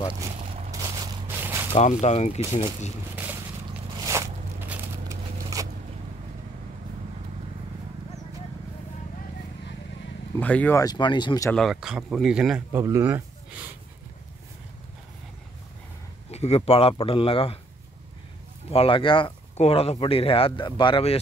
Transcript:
बात नहीं, काम तो किसी न किसी। भाइयों आज पानी इसमें चला रखा पुनीत ने, बबलू ने, क्योंकि पाला पड़न लगा। पाला क्या कोहरा तो पड़ी रहा, 12 बजे।